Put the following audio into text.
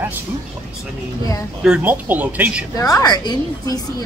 Fast food place. I mean, Yeah. There are multiple locations. There are in DC.